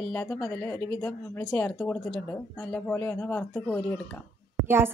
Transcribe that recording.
എല്ലാതും അതിൽ ഒരുവിധം നമ്മൾ ചേർത്ത് കൊടുത്തിട്ടുണ്ട്. നല്ലപോലെ ഒന്ന് വറുത്ത് കോരിയെടുക്കാം. ഗ്യാസ്.